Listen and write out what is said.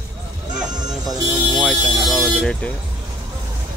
பார்த்தீங்கன்னா 3500 ரூபா வருது ரேட்டு.